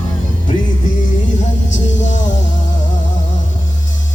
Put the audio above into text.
ಪ್ರೀತಿ ಹಂಚುವ.